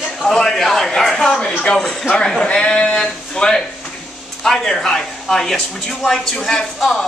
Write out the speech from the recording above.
I like it, I like it. It's comedy, go with it. All right, and play. Hi there, hi. Yes, would you like to have...